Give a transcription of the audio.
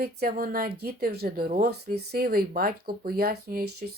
Вона, діти вже дорослі, сивий батько пояснює щось.